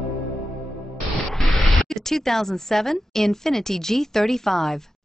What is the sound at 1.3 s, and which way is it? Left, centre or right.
Speech, centre.